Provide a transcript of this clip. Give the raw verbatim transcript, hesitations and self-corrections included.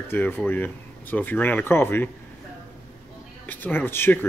There for you. So if you run out of coffee, you still have chicory.